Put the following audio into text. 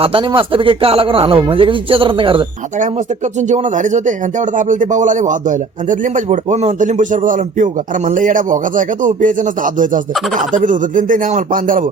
हाताने मस्तपैकी काला करून आणलं, म्हणजे काही विचारच नाही करायचं. आता काय मस्त कचून जेवण झालेच होते आणि तेवढ्यात आपल्याला ते बाऊल आले हात धुवायला आणि त्यात लिंबाची बोट. हो, मी म्हणतो लिंबू सरबत आलं, पिऊ का? अरे म्हणलं येड्या भोगाचा आहे का तू, पियाचं नसतं, हात धुवायचं असतं. मग हाताबीत होतं, त्याने आम्हाला पान द्यायला भाऊ.